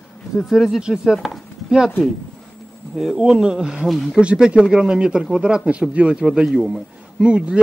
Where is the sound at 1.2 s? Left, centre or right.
Centre.